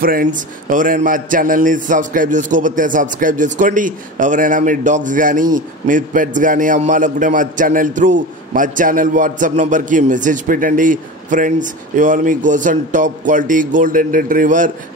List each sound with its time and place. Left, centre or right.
0.0 s a man's voice: right